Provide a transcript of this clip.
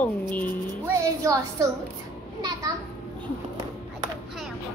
Where is your suit, madam? I don't have one.